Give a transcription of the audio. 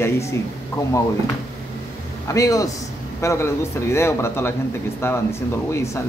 Ahí sí, cómo hago dinero. Amigos, espero que les guste el video. Para toda la gente que estaban diciendo, Luis, sal.